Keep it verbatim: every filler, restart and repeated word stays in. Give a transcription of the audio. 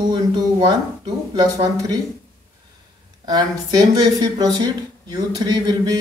Two into one, two plus one, three. And same way if we proceed, U three will be